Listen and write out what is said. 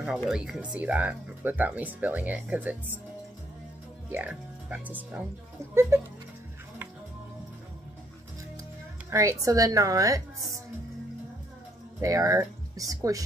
How well you can see that without me spilling it, because it's, yeah, about to spill. All right, so the knots, they are squishy.